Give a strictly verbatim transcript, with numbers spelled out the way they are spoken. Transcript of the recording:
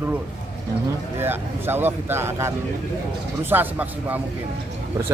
Dulu. Mm-hmm. Ya, insya Allah kita akan berusaha semaksimal mungkin.